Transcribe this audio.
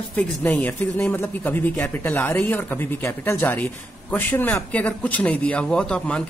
Fixed नहीं है। Fixed नहीं मतलब कि कभी भी कैपिटल आ रही है और कभी भी कैपिटल जा रही है। क्वेश्चन में आपके अगर कुछ नहीं दिया हुआ तो आप मान।